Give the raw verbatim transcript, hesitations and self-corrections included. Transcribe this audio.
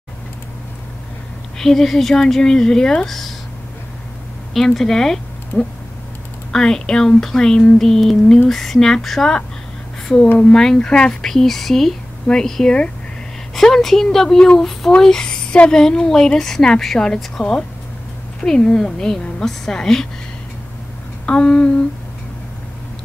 Hey, this is John Jimmy's Videos, and today I am playing the new snapshot for Minecraft P C right here. seventeen W forty-seven latest snapshot it's called. Pretty normal name, I must say. Um,